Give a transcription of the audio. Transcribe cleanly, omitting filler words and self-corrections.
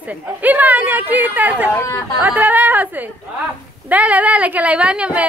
Ivania, quítese. Otra vez, José. Dale, dale, que la Ivania me...